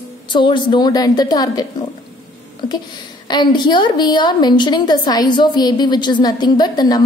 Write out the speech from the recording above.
source node and the target node. Okay, and here we are mentioning the size of AB, which is nothing but the number